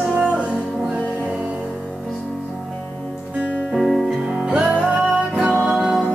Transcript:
Black on.